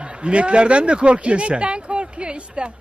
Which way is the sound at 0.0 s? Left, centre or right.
Right.